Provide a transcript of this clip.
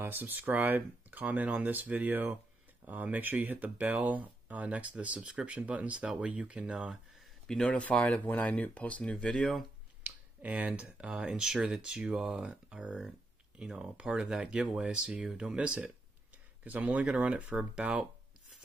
Subscribe, comment on this video. Make sure you hit the bell next to the subscription button so that way you can be notified of when I post a new video, and ensure that you are, you know, a part of that giveaway so you don't miss it. Because I'm only going to run it for about